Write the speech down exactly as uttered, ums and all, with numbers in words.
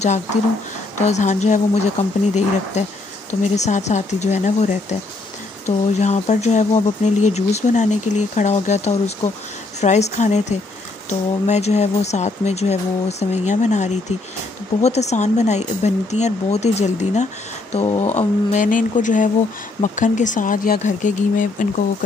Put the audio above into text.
जागती रहूँ तो अज़हान जो है वो मुझे कंपनी दे ही रखता है, तो मेरे साथ साथ ही जो है ना वो रहता है। तो यहाँ पर जो है वो अब अपने लिए जूस बनाने के लिए खड़ा हो गया था और उसको फ्राइज़ खाने थे, तो मैं जो है वो साथ में जो है वो सेवइयाँ बना रही थी। तो बहुत आसान बनाई बनती हैं और बहुत ही जल्दी ना। तो मैंने इनको जो है वो मक्खन के साथ या घर के घी में इनको।